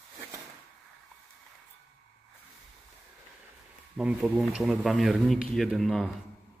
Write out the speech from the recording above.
Mamy podłączone dwa mierniki, jeden na